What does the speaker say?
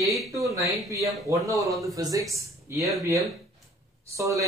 8 to 9 PM 1 hour வந்து physics, இயற்பியல். So அதுல